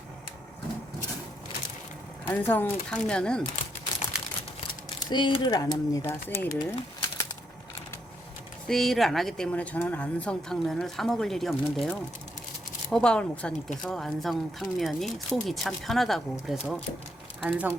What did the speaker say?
안성탕면은 세일을 안 합니다. 세일을 안 하기 때문에 저는 안성탕면을 사 먹을 일이 없는데요. 허바울 목사님께서 안성탕면이 속이 참 편하다고 그래서 안성.